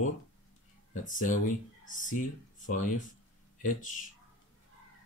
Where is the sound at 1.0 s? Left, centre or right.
Left.